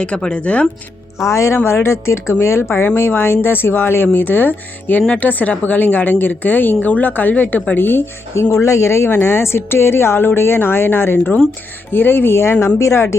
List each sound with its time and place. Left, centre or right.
0.0 s speech: centre
1.3 s a woman's voice: left